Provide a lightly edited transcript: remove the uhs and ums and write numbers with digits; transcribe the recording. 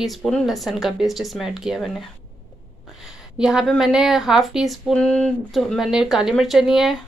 Teaspoon लहसुन का paste इसमें ऐड किया मैंने। यहाँ पे मैंने हाफ़ टी स्पून तो मैंने काली मिर्च ली है।